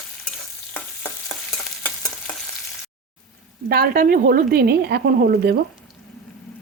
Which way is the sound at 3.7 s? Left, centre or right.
Right.